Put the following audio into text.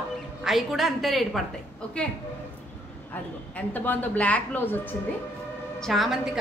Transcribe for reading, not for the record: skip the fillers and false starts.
అవి కూడా అంతే రేటు పడతాయి. ఓకే, అదిగో ఎంత బాగుందో, బ్లాక్ బ్లౌజ్ వచ్చింది, చామంతి.